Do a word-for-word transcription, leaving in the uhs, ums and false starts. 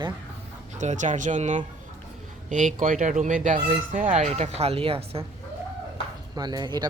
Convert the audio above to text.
তো যার জন্য এই কয়টা রুমে দেওয়া হয়েছে, আর এটা খালি আছে, মানে এটা।